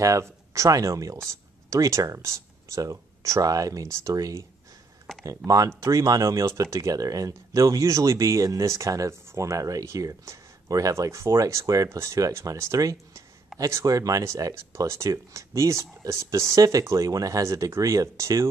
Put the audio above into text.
Have trinomials, three terms. So tri means three. Three monomials put together, and they'll usually be in this kind of format right here, where we have like 4x squared plus 2x minus 3, x squared minus x plus 2. These specifically, when it has a degree of 2,